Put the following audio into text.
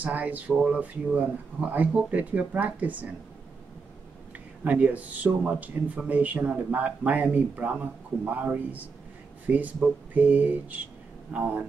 For all of you, and I hope that you are practicing. And there's so much information on the Miami Brahma Kumaris Facebook page and